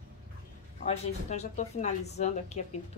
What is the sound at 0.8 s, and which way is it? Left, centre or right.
Speech, left.